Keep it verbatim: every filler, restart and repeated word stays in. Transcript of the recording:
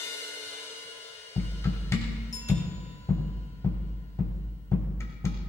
(no speech)